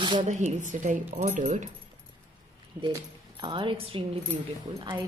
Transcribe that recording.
These are the heels that I ordered. They are extremely beautiful. I